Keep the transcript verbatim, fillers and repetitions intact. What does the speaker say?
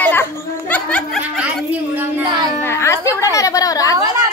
आज ती उडवणार आहे, बरोबर. आज.